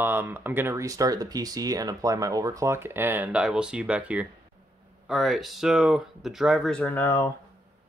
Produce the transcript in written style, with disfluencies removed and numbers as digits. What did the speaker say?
I'm going to restart the PC and apply my overclock, and I will see you back here. Alright, so the drivers are now